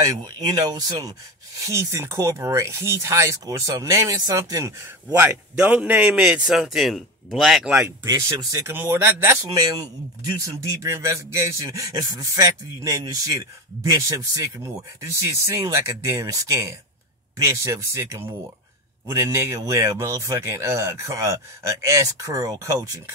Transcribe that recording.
You know, some Heath Incorporate, Heath High School or something. Name it something white. Don't name it something black like Bishop Sycamore. That's what made him do some deeper investigation. And for the fact that you named this shit Bishop Sycamore. This shit seemed like a damn scam. Bishop Sycamore. With a nigga with a motherfucking S-curl coaching.